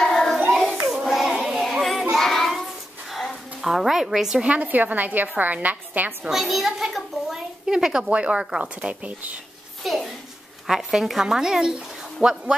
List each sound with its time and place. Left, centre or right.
0.0 s hands: centre
1.0 s child singing: centre
4.4 s a woman's voice: right
6.3 s a child's voice: centre
8.1 s speech: right
8.7 s a woman's voice: right
9.8 s a woman's voice: centre